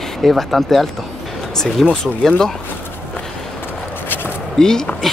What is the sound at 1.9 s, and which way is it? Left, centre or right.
Speech, centre.